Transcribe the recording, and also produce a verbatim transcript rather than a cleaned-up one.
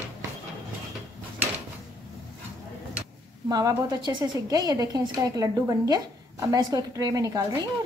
मावा बहुत अच्छे से सिक गया। ये देखें, इसका एक लड्डू बन गया। अब मैं इसको एक ट्रे में निकाल रही हूँ।